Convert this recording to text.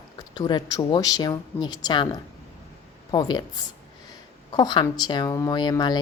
które czuło się niechciane. Powiedz: kocham cię, moje maleńkie.